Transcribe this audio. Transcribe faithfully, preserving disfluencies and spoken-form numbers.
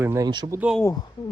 На іншу будову.